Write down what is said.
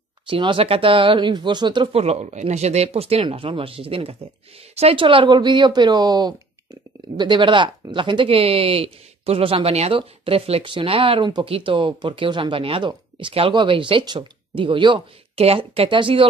Si no las acatáis vosotros, pues en HD pues tienen unas normas y se tienen que hacer. Se ha hecho largo el vídeo, pero de verdad, la gente que pues los han baneado, reflexionar un poquito por qué os han baneado. Es que algo habéis hecho, digo yo, que te has ido.